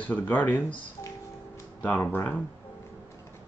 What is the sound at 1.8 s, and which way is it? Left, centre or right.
Speech, left.